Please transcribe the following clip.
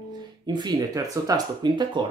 Infine, terzo tasto, quinta corda.